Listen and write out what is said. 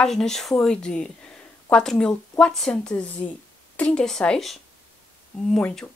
Páginas foi de 4.436, muito.